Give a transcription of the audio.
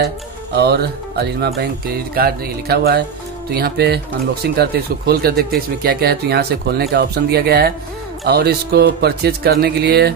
और अलीनमा bank credit card ये लिखा हुआ है। तो यहाँ पे अनबॉक्सिंग करते हैं, इसको खोल कर देखते हैं इसमें क्या क्या है। तो यहाँ से खोलने का ऑप्शन दिया गया है और इसको परचेज करने के लिए।